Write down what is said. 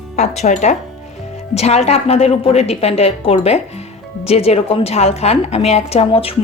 5-6টা। ঝালটা আপনাদের উপরে ডিপেন্ড করবে, যে যেরকম ঝাল খান। আমি 1 চামচ।